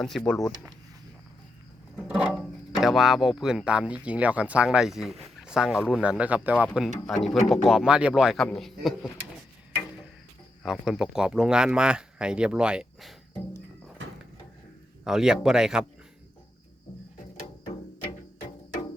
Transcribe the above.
มันสิบ่หลุด แต่ว่าเว้าพื้นตามที่จริงแล้วคันสร้างได้สิสร้างเอารุ่นนั้นนะครับ แต่ว่าเพิ่นอันนี้เพิ่นประกอบมาเรียบร้อยครับนี่ เอาเพิ่นประกอบโรงงานมาให้เรียบร้อย เอาเรียกบ่ได้ครับ